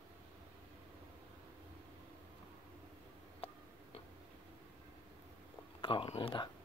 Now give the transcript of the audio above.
Còn nữa ta.